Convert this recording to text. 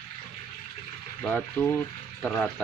Batu teratai.